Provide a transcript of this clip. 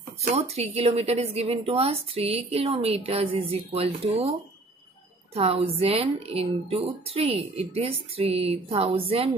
So 3 kilometer is given to us. 3 kilometers is equal to 1000 into 3. It is 3000.